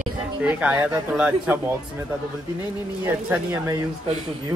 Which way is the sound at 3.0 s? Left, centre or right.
Centre.